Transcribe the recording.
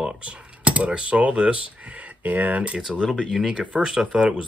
But I saw this and it's a little bit unique. At first I thought it was